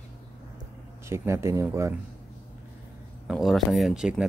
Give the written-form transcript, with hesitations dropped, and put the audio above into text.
Check natin yung kuan. Ang oras na ngayon, check natin.